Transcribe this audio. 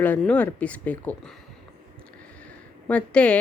ಅರ್ಪಿಸಬೇಕು. ಮತ್ತು.